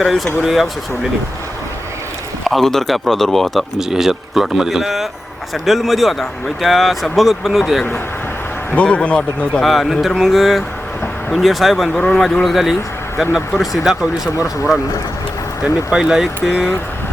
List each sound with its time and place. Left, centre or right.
0.4 s speech: centre
2.4 s speech: centre
8.7 s speech: centre
9.6 s speech: centre
14.3 s speech: left
15.6 s speech: centre